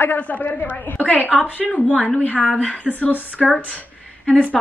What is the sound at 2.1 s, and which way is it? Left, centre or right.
A woman's voice, left.